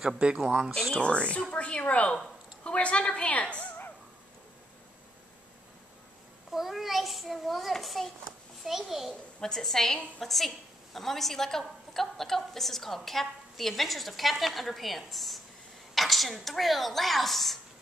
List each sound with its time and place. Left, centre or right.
0.2 s speech: right
0.9 s a woman's voice: left
6.5 s a woman's voice: centre
9.4 s a woman's voice: centre
10.2 s a woman's voice: centre